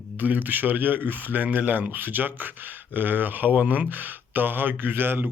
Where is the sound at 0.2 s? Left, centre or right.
Right.